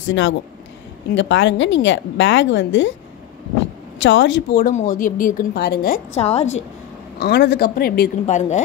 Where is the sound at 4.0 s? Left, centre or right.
Left.